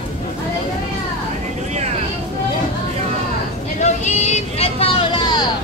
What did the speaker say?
אלוהים את העולם.